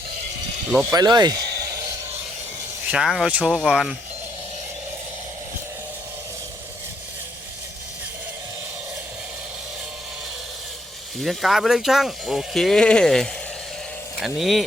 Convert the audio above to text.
หลบไปเลย ช้างเราโชว์ก่อน ตีลังกาไปเลยช่าง โอเค อันนี้